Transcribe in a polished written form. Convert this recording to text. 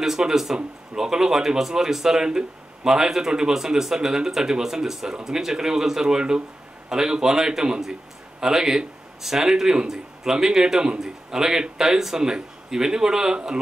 Discount ఇస్తాం. లోకల్లో 40% వరకు ఇస్తారా అండి? మహా అయితే 20% ఇస్తారు, లేదంటే 30% ఇస్తారు. అంతకుమించి ఎక్కడ ఇవ్వగలుగుతారు వాళ్ళు? అలాగే కోనా ఐటమ్ ఉంది, అలాగే శానిటరీ ఉంది, ప్లంబింగ్ ఐటమ్ ఉంది, అలాగే టైల్స్ ఉన్నాయి. ఇవన్నీ కూడా.